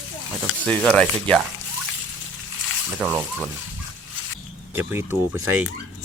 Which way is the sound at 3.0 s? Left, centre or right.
Centre.